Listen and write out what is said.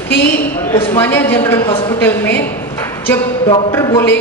कि उस्मानिया general hospital में जब डॉक्टर बोले।